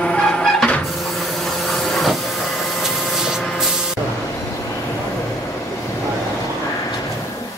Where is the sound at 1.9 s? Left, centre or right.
Centre.